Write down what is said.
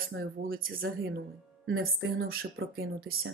Вулиці загинули, не встигнувши прокинутися.